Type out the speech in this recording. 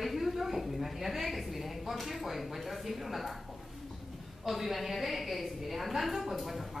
Instituto y tú imagínate que si vienes en coche, pues encuentras siempre un atasco. O tú imagínate que si vienes andando, pues encuentras.